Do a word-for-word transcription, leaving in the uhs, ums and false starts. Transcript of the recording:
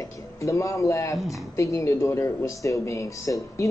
The mom laughed, thinking the daughter was still being silly. You